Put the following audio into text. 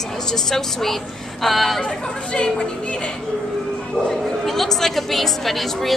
He's just so sweet. He looks like a beast, but he's really